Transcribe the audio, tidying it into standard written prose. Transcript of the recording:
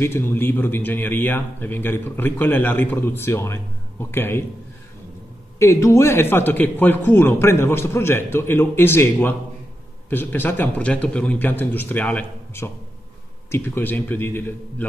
In un libro di ingegneria e venga quella è la riproduzione, ok? E due è il fatto che qualcuno prenda il vostro progetto e lo esegua. Pensate a un progetto per un impianto industriale, non so, tipico esempio di